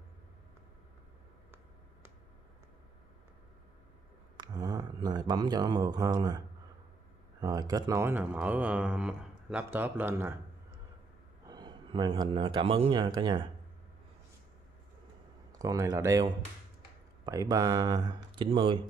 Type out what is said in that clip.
Đó, này bấm cho nó mượt hơn nè. Rồi kết nối nè, mở laptop lên nè. Màn hình cảm ứng nha cả nhà. Con này là Dell 7390.